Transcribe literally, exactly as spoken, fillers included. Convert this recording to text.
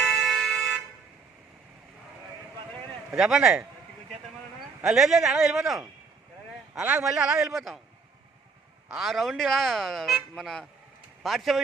చెప్పండి. లేదు లేదు, అలా వెళ్ళిపోతాం, అలా మళ్ళీ అలా వెళ్ళిపోతాం. ఆ రౌండ్ ఇలా మన పార్టీ.